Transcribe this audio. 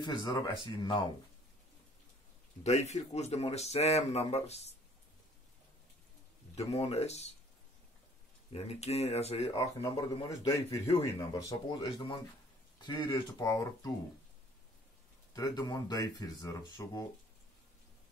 پھِرِ ضرب اَسہِ یی 9۔ دۄیہِ پھِرِ کُس دِمون أسۍ؟ سیم نمبر دِمون أسۍ، یعنی کہِ یہِ ہسا یہِ اکھ نمبر دِمون أسۍ دۄیہِ پھِرِ ہیوٗ نمبر۔ سپوز أسۍ دِمون 3 raised to power 2، ترٛےٚ دِمون دۄیہِ پھِرِ ضرب، سُہ گوٚو۔